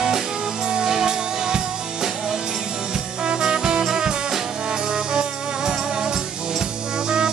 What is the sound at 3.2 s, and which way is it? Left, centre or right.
Music, centre.